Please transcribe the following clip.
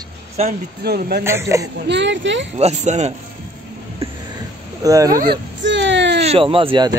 Sen bittin oğlum, ben ne yapacağım bu konuda? Nerede? Baksana. Ulan Ne yaptı? Bir şey olmaz ya.